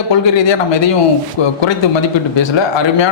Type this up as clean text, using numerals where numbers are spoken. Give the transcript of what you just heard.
கொள்கை ரீதியாக நம்ம எதையும் குறைத்து மதிப்பிட்டு பேசல. அருமையான.